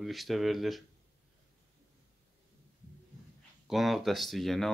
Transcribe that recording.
Birlikdə verilir. Qonaq dəsti yeni.